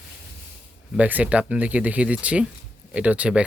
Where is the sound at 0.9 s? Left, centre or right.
Right.